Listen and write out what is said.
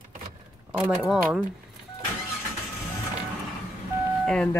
all night long. And